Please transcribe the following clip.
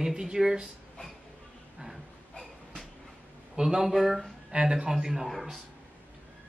Integers, whole number, and the counting numbers.